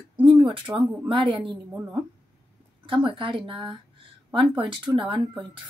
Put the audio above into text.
Mimi watoto wangu marĩ anini mũno, kamwe karĩ na 1.2 na 1.